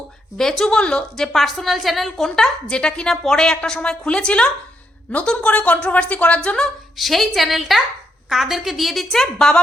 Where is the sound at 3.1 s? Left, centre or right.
Centre; by 6.6 s left.